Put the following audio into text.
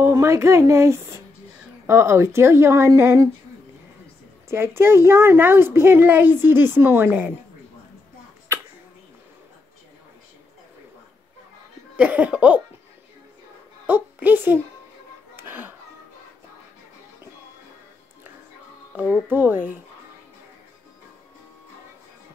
Oh my goodness. Uh-oh, still yawning. Still yawning. I was being lazy this morning. Oh. Oh, listen. Oh boy.